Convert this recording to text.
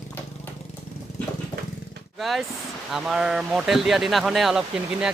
গাইছ, আমাৰ মটেল দিয়া দিনাখনে অলপ কিনকিনীয়া।